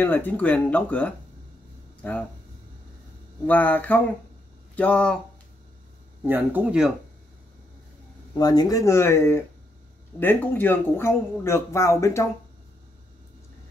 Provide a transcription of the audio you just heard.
Là chính quyền đóng cửa và không cho nhận cúng dường, và những cái người đến cúng dường cũng không được vào bên trong.